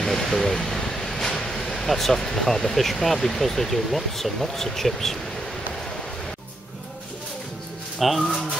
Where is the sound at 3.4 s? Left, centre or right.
Centre.